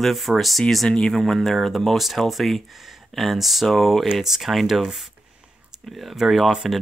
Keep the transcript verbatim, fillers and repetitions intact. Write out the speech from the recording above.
Live for a season even when they're the most healthy, and so it's kind of very often.